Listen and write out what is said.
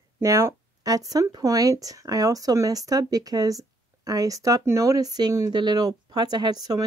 Now, at some point, I also messed up because I stopped noticing the little pots. I had so